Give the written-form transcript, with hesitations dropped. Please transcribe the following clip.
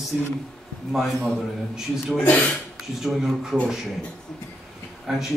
See my mother in it. She's doing her crochet. And she